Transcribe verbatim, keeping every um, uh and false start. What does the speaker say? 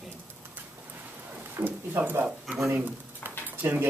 Game. You talked about winning ten games.